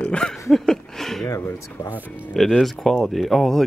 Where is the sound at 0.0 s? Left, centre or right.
Centre.